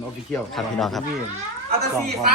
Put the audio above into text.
Official ครับพี่น้องครับ ช่อง